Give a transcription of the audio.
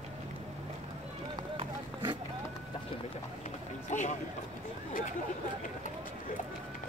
Chắc chuẩn bị cho.